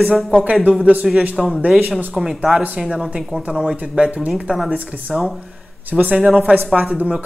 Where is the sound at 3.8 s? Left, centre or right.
Right.